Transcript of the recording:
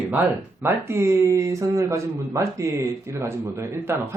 말띠 성을 가진 분, 말띠를 가진 분들은 일단은.